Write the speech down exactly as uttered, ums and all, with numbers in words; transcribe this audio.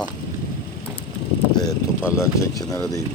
Evet, toparlarken kenara değmiş.